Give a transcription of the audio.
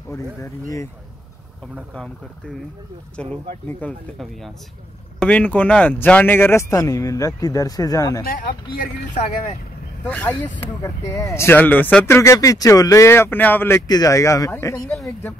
और इधर ये अपना काम करते हुए चलो निकलते हैं अब यहाँ से। अब इनको ना जाने का रास्ता नहीं मिल रहा, किधर से जाना है। मैं अब बियर ग्रिल्स आ गया मैं, तो आइए शुरू करते हैं। चलो शत्रु के पीछे हो लो, ये अपने आप लेके जाएगा हमें। जंगल में जब।